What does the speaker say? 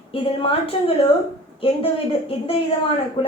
இதில் மாற்றங்களோ எந்த விதமான.